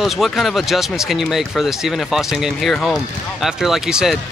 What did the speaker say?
What kind of adjustments can you make for the Stephen F. Austin game here home after, like you said,